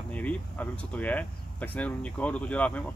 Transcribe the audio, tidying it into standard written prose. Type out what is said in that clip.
nejlíp a vím, co to je, tak si najdu někoho, kdo to dělá v mém.